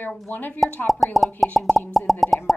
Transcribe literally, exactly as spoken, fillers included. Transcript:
One of your top relocation teams in the Denver.